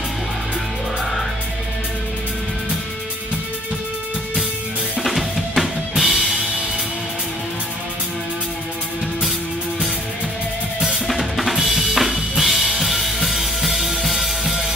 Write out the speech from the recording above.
(no speech)